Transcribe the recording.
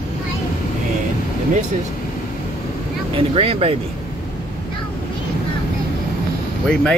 And the missus and the grandbaby. We made